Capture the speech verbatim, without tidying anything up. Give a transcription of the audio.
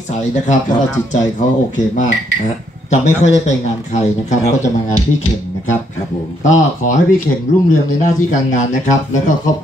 ใสนะครับแล้วก็จิตใจเขาโอเคมาก จะไม่ค่อยได้ไปงานใครนะครับก็จะมางานพี่เข่งนะครับ ครับผม ก็ขอให้พี่เข่งรุ่งเรืองในหน้าที่การงานนะครับแล้วก็ครอบ